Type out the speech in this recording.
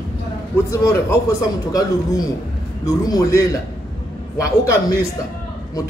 O tsebe gore ga o fosa motho ka lerumo, lerumo lela wa o ka mister.